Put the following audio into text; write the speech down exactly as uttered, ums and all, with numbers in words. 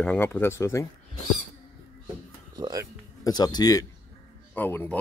Hung up with that sort of thing. So it's up to you. I wouldn't bother.